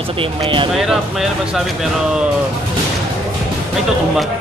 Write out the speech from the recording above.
Sa team may Mahirap magsabi pero may tutumba.